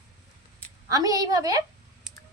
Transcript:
আমি এইভাবে।